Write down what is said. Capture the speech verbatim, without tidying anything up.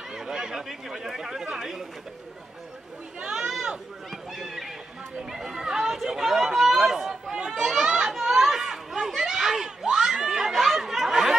De verdad que no.